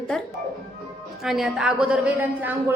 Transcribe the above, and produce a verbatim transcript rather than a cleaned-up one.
तर आणि आता अगोदर वेदांतला आंघोळ.